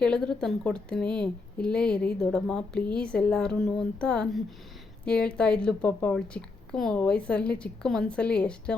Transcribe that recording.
ಕೇಳಿದ್ರು ತಂದುಕೊಡ್ತೀನಿ, ಇಲ್ಲೇ ಇರಿ ದೊಡ್ಡಮ್ಮ ಪ್ಲೀಸ್ ಎಲ್ಲರೂ ಅಂತ ಹೇಳ್ತಾಯಿದ್ಲು. ಪಾಪ ಅವಳು ಚಿಕ್ಕ ವಯಸ್ಸಲ್ಲಿ ಚಿಕ್ಕ ಮನಸ್ಸಲ್ಲಿ ಎಷ್ಟು.